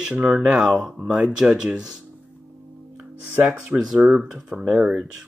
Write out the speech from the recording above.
Are now my judges. Sex reserved for marriage.